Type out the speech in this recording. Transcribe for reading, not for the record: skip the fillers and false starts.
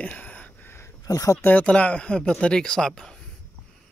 الخط يطلع بطريق صعب.